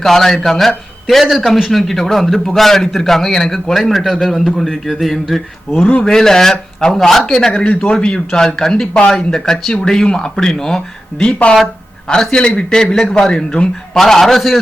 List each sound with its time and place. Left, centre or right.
0.0 s speech: centre; by 9.1 s left
9.1 s speech: centre